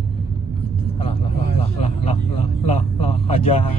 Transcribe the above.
Lah, lah, lah, lah, lah, lah, lah, lah, lah, hajar.